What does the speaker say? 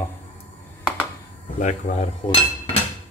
Lekvárhoz.